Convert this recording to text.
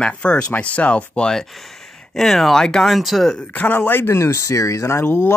At first myself, but you know, I got into kind of like the new series, and I love.